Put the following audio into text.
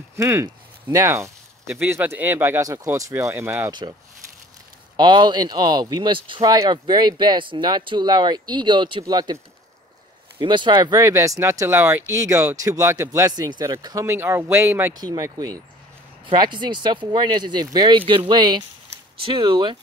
Now, the video's about to end, but I got some quotes for y'all in my outro. All in all, we must try our very best not to allow our ego to block the... We must try our very best not to allow our ego to block the blessings that are coming our way, my king, my queen. Practicing self-awareness is a very good way to